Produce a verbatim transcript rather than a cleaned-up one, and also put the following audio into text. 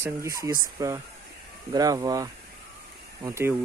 Sendo difícil pra gravar conteúdo.